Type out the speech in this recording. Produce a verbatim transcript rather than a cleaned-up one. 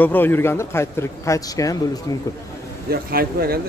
Ko'proq yurgandir, qayttirib qaytishga ham bo'lishi mumkin. Ya qaytmaganda.